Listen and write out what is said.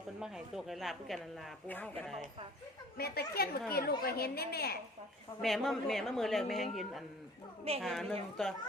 เพิ่นมาให้โชคให้ลาภคือกันนั่นล่ะปู่เฮาก็ได้ แม่ตะเคียนเมื่อกี้ลูกก็เห็นได้แม่ แม่มามือแรกแม่แฮงเห็นอัน แม่เห็น 51ตัว